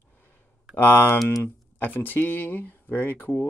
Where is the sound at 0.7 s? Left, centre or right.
Left.